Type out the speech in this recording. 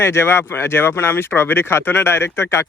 जेव्हा पण आम्ही स्ट्रॉबेरी खातो ना डायरेक्ट, तर.